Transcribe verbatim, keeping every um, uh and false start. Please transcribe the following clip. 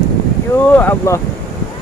Yo Allah.